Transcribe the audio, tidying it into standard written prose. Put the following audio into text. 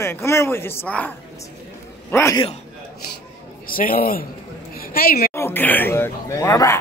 Come here with your slides. Right here. Say hello. Hey, man. Okay. We're back.